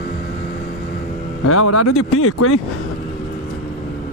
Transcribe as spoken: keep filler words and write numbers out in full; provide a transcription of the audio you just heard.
É horário de pico, hein?